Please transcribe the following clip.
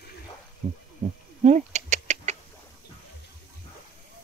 Ini.